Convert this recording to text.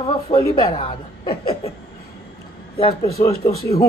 Foi liberada. E as pessoas estão se